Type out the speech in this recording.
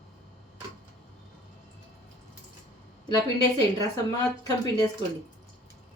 ఇలా పిండేసేయండి, రసం మొత్తం పిండేసుకోండి.